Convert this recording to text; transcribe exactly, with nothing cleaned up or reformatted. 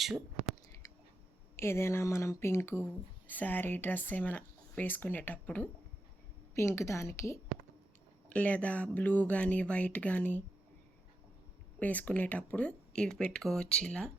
ఏదైనా మనం pink sari, dress ఏమైనా వేసుకునేటప్పుడు పింక్ దానికి, లేదా బ్లూ కానీ వైట్ కానీ వేసుకునేటప్పుడు ఇవి పెట్టుకోవచ్చు ఇలా.